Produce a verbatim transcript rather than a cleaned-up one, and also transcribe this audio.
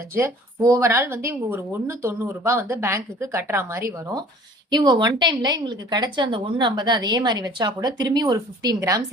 Overall வந்து இவங்க ஒரு ஒன்று தொண்ணூறு ரூபாய் வந்து பேங்க்குக்கு கட்டுற மாதிரி வரும். இவங்க ஒன் டைம்ல இவங்களுக்கு கிடைச்ச அந்த ஒன்று ஐம்பது அதே மாதிரி வச்சா கூட திரும்பி ஒரு ஃபிஃப்டீன் கிராம்ஸ்.